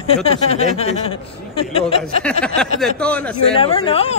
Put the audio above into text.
Y otros sin lentes. Y luego, de todo le hacemos. You never know.